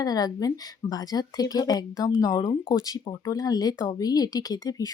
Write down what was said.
রাখবেন, বাজার থেকে একদম নরম কচি পটল আনলে তবেই এটি খেতে ভীষণ।